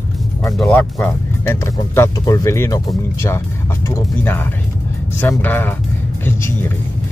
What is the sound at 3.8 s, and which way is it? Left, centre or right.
Speech, centre.